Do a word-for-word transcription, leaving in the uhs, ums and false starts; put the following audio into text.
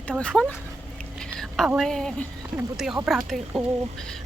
Телефон, але не буду його брати у.